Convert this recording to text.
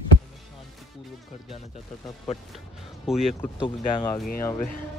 मैं शांतिपूर्वक घर जाना चाहता था, बट पूरी एक कुत्तों की गैंग आ गई है यहाँ पे।